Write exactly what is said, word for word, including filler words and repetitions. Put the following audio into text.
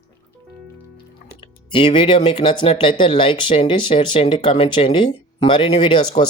ఈ వీడియో మీకు నచ్చినట్లయితే లైక్ చేయండి, షేర్ చేయండి, కామెంట్ చేయండి. మరిన్ని వీడియోస్ కోసం.